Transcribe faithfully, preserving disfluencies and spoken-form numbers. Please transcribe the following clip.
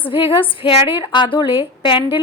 Vegas ফেয়ারের আদলে প্যান্ডেল।